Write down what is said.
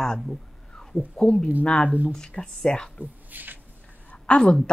O combinado não fica certo. A vantagem.